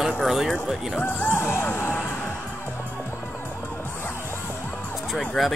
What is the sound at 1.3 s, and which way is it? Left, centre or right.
Music, left.